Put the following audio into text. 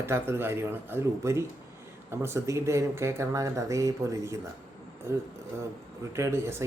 പറ്റാത്തൊരു കാര്യമാണ്. അതിലുപരി നമ്മൾ ശ്രദ്ധിക്കേണ്ട കാര്യം, കെ കരുണാകരന്റെ അതേപോലെ ഇരിക്കുന്ന ഒരു റിട്ടയേർഡ് SI.